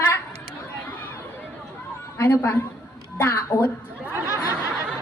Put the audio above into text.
Ano pa? Daot.